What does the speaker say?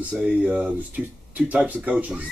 Say there's two types of coaches.